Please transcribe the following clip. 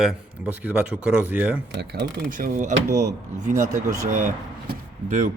Boski zobaczył korozję. Tak, auto musiało albo wina tego, że był